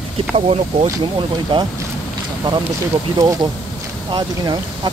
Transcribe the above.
특히 파고가 높고 지금 오늘 보니까 바람도 세고 비도 오고 아주 그냥.